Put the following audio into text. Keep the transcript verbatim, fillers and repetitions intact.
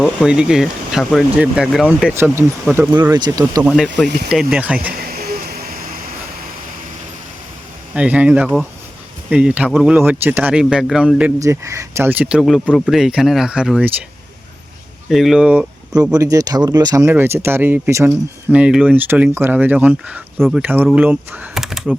ওইদিকে ঠাকুরের যে ব্যাকগ্রাউন্ডের সব জিনিসপত্রগুলো রয়েছে, তো তোমাদের ওই দিকটাই দেখাই। এখানে দেখো, এই যে ঠাকুরগুলো হচ্ছে তারই ব্যাকগ্রাউন্ডের যে চালচিত্রগুলো পুরোপুরি এইখানে রাখা রয়েছে। এগুলো পুরোপুরি যে ঠাকুরগুলো সামনে রয়েছে তারই পিছনে এগুলো ইনস্টলিং করাবে যখন পুরোপুরি ঠাকুরগুলো।